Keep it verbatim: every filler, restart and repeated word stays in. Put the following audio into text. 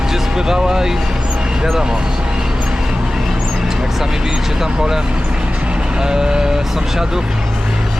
Gdzie spływała i wiadomo. Jak sami widzicie, tam pole e, sąsiadów.